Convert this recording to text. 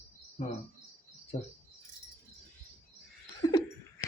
हां, चल.